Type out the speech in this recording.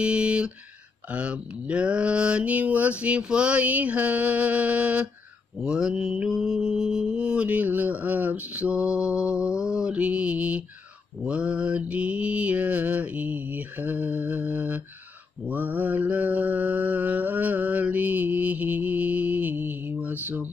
الأبدان وشفائها والنور الأبصار وديائها وعلى آله وصحبه.